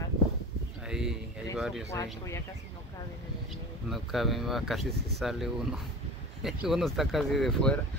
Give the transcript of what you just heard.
Ahí hay varios ahí. Cuatro, ya casi no caben en el medio. No caben más, casi se sale uno. Uno está casi de fuera.